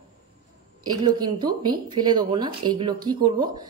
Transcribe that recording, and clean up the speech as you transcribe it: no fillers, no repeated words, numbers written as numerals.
এগুলো কিন্তু আমি ফেলে দেবো না, এইগুলো কি করব?